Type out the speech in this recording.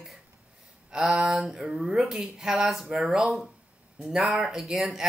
And rookie Hellas Verona again.